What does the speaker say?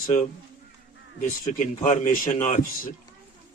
صٲب، district information officer.